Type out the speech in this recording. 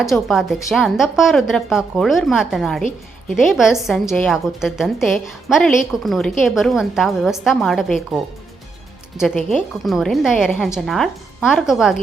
ರಾಜ್ಯ ಉಪಾಧ್ಯಕ್ಷ ಅಂದಪ್ಪ ರುದ್ರಪ್ಪ ಕೋಳೂರ್ ಮಾತನಾಡಿ, ಇದೇ ಬಸ್ ಸಂಜೆಯಾಗುತ್ತಿದ್ದಂತೆ ಮರಳಿ ಕುಕನೂರಿಗೆ ಬರುವಂಥ ವ್ಯವಸ್ಥೆ ಮಾಡಬೇಕು. ಜೊತೆಗೆ ಕುಕನೂರಿಂದ ಯರೇಹಂಚಿನಾಳ್ ಮಾರ್ಗವಾಗಿ.